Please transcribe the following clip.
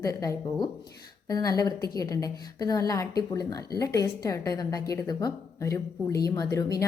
ഇതായി പോകും. അപ്പോൾ ഇത് നല്ല വൃത്തിക്ക് കിട്ടണ്ടേ. അപ്പോൾ ഇത് നല്ല അടിപൊളി നല്ല ടേസ്റ്റായിട്ടോ ഇതുണ്ടാക്കിയെടുത്തപ്പോൾ ഒരു പുളിയും മധുരവും.